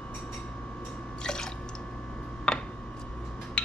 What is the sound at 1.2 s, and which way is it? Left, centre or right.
Drip, centre.